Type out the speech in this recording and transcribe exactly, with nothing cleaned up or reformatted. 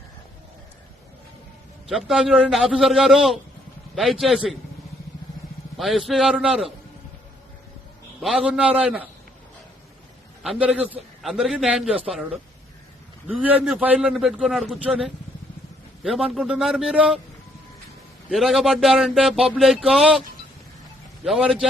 చెప్తాను చూడండి ఆఫీసర్ గారు, దయచేసి. మా ఎస్పీ గారు ఉన్నారు, బాగున్నారు ఆయన, అందరికి అందరికీ న్యాయం చేస్తాడు. నువ్వేంది ఫైళ్ళని పెట్టుకున్నాడు కూర్చొని? ఏమనుకుంటున్నారు మీరు? తిరగబడ్డారంటే పబ్లిక్ ఎవరి.